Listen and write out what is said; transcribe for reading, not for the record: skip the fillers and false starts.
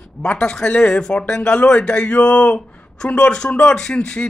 বাতাস খাইলে ফটেঙ্গা লই যাইও। সুন্দর সুন্দর সিনসি।